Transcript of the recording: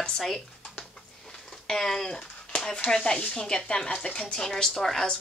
Website. And I've heard that you can get them at the Container Store as